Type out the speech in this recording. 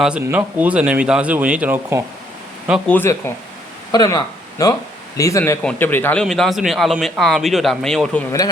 စုနော်90နဲ့မိသားစုဝင်ကျွန်တော်ခွန်နော်90ခွန်ဟုတ်တယ်မလားနော်40နဲ့ခွန်တက်ပလေဒါလေးကိုမိသားစုတွေအားလုံးမအာပြီးတော့ဒါမင်းရောထိုးမယ်မနေ့။